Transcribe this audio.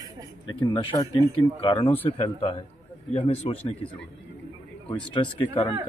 लेकिन नशा किन किन कारणों से फैलता है, ये हमें सोचने की ज़रूरत है। कोई स्ट्रेस के कारण।